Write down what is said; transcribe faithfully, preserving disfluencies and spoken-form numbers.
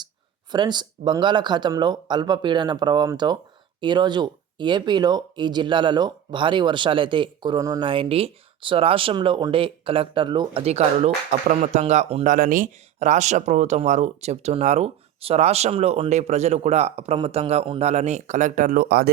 Friends, బంగాళాఖాతంలో అల్పపీడన ప్రభావంతో ఈరోజు ఏపీలో ఈ జిల్లాలలో భారీ వర్షాలైతే కురవనున్నాయండి. సో రాష్ట్రంలో ఉండే కలెక్టర్లు, అధికారులు అప్రమత్తంగా ఉండాలని రాష్ట్ర ప్రభుత్వం వారు చెప్తున్నారు. సో రాష్ట్రంలో ఉండే ప్రజలు కూడా అప్రమత్తంగా ఉండాలని కలెక్టర్లు ఆదే.